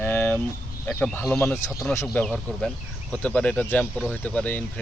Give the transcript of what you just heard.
একটা ভালো মানের ছত্রনাশক ব্যবহার করবেন। হতে পারে এটা জ্যাম্পরো হতে পারে,